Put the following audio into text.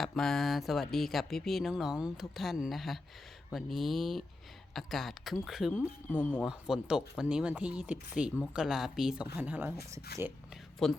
ลับมาสวัสดีกับพี่ๆน้องๆทุกท่านนะคะ วันนี้ อากาศครึ้มๆมัวๆฝนตกวันนี้วันที่ 24 มกราคมปี 2567 ฝน